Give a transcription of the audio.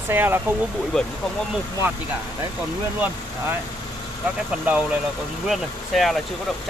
Xe là không có bụi bẩn, không có mục mọt gì cả. Đấy, còn nguyên luôn. Đấy. Các cái phần đầu này là còn nguyên này, xe là chưa có động.